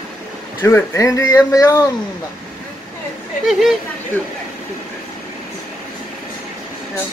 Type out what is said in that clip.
To infinity and beyond.